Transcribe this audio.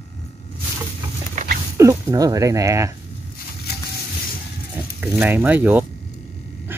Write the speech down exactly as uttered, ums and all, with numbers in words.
Lúc nữa rồi đây nè. Cần này mới vuột.